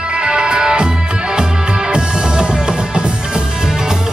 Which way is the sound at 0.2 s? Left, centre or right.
Centre.